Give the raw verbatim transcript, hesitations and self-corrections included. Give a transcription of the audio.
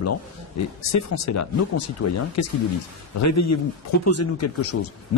Blanc. Et ces Français-là, nos concitoyens, qu'est-ce qu'ils nous disent? Réveillez-vous, proposez-nous quelque chose.